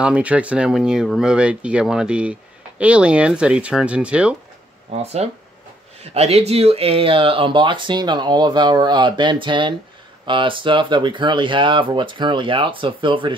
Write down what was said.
Omnitrix, and then when you remove it, you get one of the aliens that he turns into. Awesome. I did do a unboxing on all of our Ben 10 stuff that we currently have or what's currently out, so feel free to